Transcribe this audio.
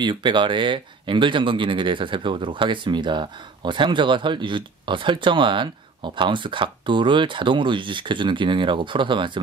600R의 앵글 잠금 기능에 대해서 살펴보도록 하겠습니다. 사용자가 설정한 bounce 각도를 자동으로 유지시켜주는 기능이라고 풀어서 말씀을